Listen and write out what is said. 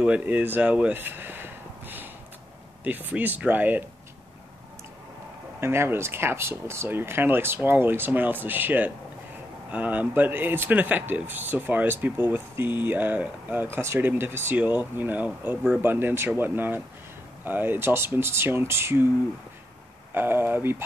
It is they freeze dry it and they have it as capsules, so you're kind of like swallowing someone else's shit. But it's been effective so far as people with the Clostridium difficile, you know, overabundance or whatnot. It's also been shown to be